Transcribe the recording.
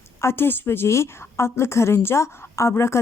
Ateş böceği, atlı karınca, abrakadabra.